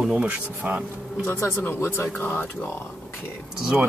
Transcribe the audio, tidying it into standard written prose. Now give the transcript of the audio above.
Ökonomisch zu fahren. Und sonst halt so eine Uhrzeit grad, ja, okay. So,